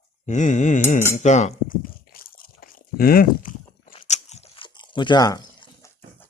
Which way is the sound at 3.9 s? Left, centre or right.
Left.